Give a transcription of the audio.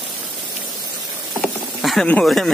अरे मोरे।